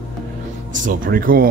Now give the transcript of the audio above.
It's still pretty cool.